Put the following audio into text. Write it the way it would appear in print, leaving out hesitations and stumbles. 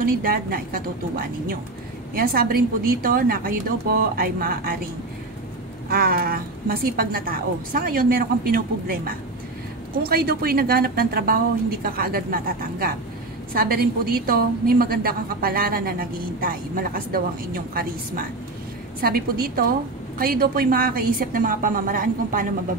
Oportunidad na ikatutuwa ninyo. Kaya sabi rin po dito na kayo daw po ay maaaring masipag na tao. Sa ngayon, meron kang pinoproblema. Kung kayo daw po ay naghanap ng trabaho, hindi ka kaagad matatanggap. Sabi rin po dito, may maganda kang kapalaran na naghihintay. Malakas daw ang inyong karisma. Sabi po dito, kayo daw po ay makakaisip ng mga pamamaraan kung paano mababa